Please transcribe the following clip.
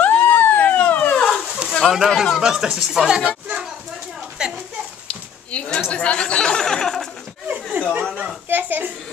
Oh no, his mustache is falling off. Gracias.